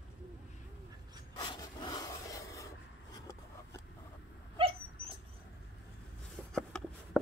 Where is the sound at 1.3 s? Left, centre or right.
Centre.